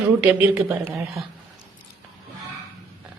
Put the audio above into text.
Root எப்படி இருக்குது பாருங்க, அழகா.